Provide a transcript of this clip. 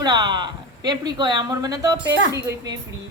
ପେପଡ଼ି କହେ, ଆମର ମାନେ ତ ପେପଡ଼ି କହି, ପେପଡ଼ି।